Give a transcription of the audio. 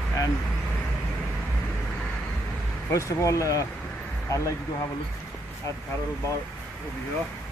And first of all, I'd like you to have a look at the parallel bar over here.